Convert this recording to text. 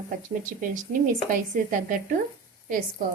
పచ్చిమిర్చి పేస్ట్ని మీ స్పైసీ తగ్గట్టు వేసుకోవాలి.